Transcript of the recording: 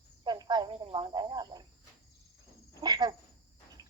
ต้นไฟมันจะมองได้เนาะบัดนี้